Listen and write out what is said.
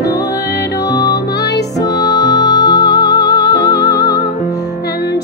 Lord, oh my soul, and